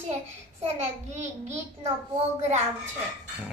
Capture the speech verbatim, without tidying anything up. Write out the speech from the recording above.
છે છે ને ગી- ગીતનો પ્રોગ્રામ છે.